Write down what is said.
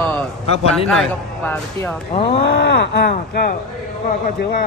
พักผ่อนนิดหน่อย ก็พาไปเที่ยว อ๋อ ก็ถือว่า